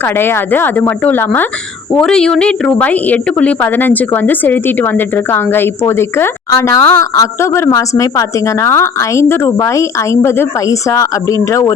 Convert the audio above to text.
கிடையாது. அது மட்டும் இல்லாமல் ஒரு யூனிட் ரூபாய் 8.15க்கு வந்து செலுத்திட்டு வந்துட்டு இருக்காங்க இப்போதைக்கு. ஆனால் அக்டோபர் மாதமே பார்த்தீங்கன்னா 5 ரூபாய் 50 பைசா அப்படின்ற ஒரு